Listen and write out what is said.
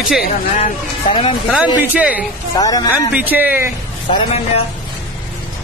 पीछे मैम पीछे, मैम पीछे। सारा मैम।